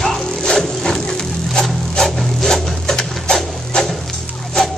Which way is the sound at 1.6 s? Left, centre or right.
Centre.